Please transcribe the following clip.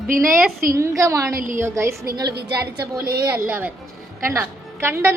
അഭിനയ സിംഗമാണ് Leo guys. നിങ്ങൾ വിചാരിച്ച പോലെ അല്ല അവൻ. കണ്ട.